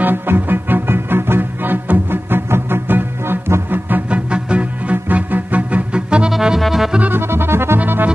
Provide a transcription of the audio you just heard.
(no speech)